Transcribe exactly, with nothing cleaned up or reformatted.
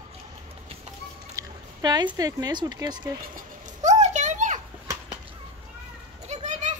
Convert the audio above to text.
Price देखने हैं suitcase के।